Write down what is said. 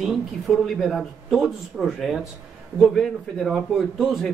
Que foram liberados todos os projetos, o governo federal aportou os